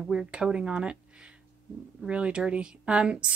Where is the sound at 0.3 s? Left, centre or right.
Centre.